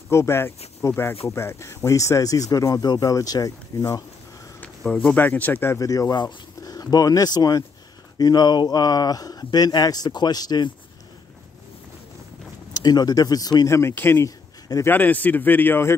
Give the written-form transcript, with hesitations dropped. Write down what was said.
Go back, go back, go back. When he says he's good on Bill Belichick, you know. But go back and check that video out. But on this one, you know, Ben asked the question, you know, the difference between him and Kenny. And if y'all didn't see the video, here